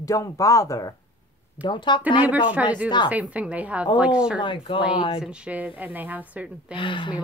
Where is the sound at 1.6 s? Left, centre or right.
Right.